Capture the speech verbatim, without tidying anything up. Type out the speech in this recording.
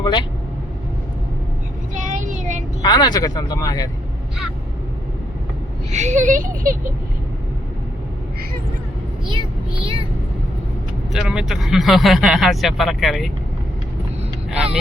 बोले आणायचं का त्यांना माघारी? तर मित्रांनो, अशा प्रकारे आम्ही.